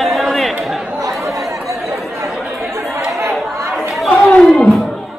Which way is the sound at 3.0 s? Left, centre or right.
Right.